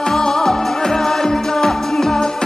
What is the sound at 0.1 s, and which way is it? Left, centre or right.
Music, centre.